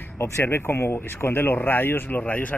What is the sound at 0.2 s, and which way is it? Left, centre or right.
Speech, left.